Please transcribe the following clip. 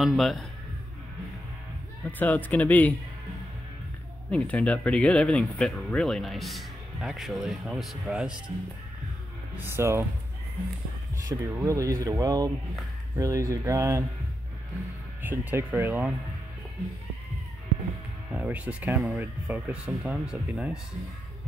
But that's how it's gonna be. I think it turned out pretty good. Everything fit really nice, actually. I was surprised. So, should be really easy to weld, really easy to grind. Shouldn't take very long. I wish this camera would focus sometimes, that'd be nice.